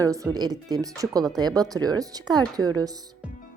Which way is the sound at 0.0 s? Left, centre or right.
Centre.